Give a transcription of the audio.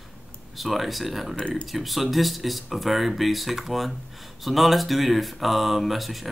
So I said hello there YouTube. So this is a very basic one. So now let's do it with MessageMe.